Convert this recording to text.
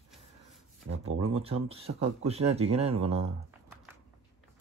やっぱ俺もちゃんとした格好しないといけないのかな。